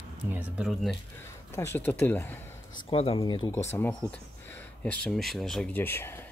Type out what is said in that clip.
Nie jest brudny. Także to tyle. Składam niedługo samochód. Jeszcze myślę, że gdzieś.